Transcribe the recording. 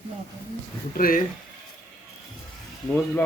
ଉଠରେ। Nose block.